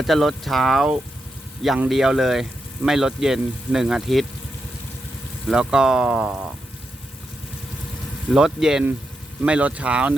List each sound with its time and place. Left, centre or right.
0.0 s speech: centre
1.9 s speech: centre
5.5 s speech: centre
8.3 s speech: centre
9.5 s speech: centre